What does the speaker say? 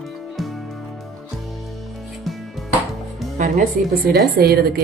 பாருங்க, சீப்பு சீடை செய்யறதுக்கு.